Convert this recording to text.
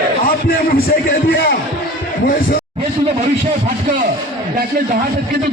आपने मुझसे कह दिया वैसे। हे तुझं भविष्य आहे फाटकं, त्यातले 10% तू.